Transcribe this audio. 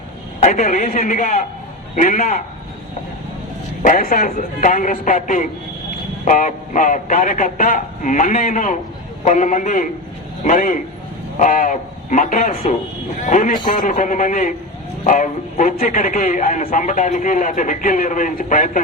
అయితే రీసెంట్ గా నిన్న వైఎస్ఆర్ కాంగ్రెస్ పార్టీ కార్యకర్త మన్నయ్యను కొంతమంది మరి మద్రాసు కూనీ కోర్లు కొంతమంది వచ్చి ఇక్కడికి ఆయన చంపడానికి లేకపోతే రెక్కీలు నిర్వహించి ప్రయత్నం.